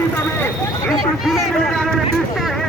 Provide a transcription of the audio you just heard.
কিন্তু তৃণমূলের আমলে বিস্তার।